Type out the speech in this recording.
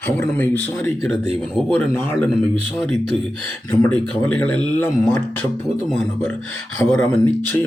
அவர் நம்மை விசாரிக்கிற தேவன். ஒவ்வொரு நாளும் நம்மை விசாரித்து நம்முடைய கவலைகள் எல்லாம் மாற்ற போதுமானவர். அவர் அவன் நிச்சயம்.